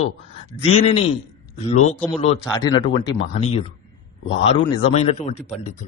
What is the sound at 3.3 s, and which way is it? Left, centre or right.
Mantra, centre.